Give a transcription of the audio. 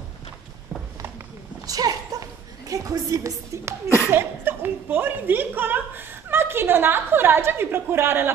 Certo che così vestita mi sento un po' ridicola, ma chi non ha coraggio di procurare la